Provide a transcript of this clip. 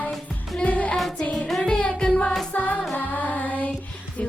หรือ algae หรือเรียกกันว่าสาหร่าย